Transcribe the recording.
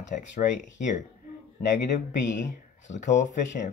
Text right here. Negative b, so the coefficient.